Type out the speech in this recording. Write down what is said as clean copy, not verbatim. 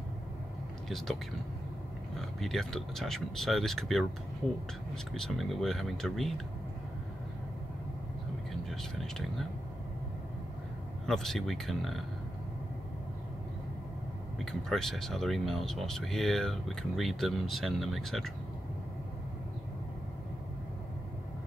Here's a document, PDF attachment. So this could be a report, this could be something that we're having to read. So we can just finish doing that. And obviously we can process other emails whilst we're here, we can read them, send them, etc.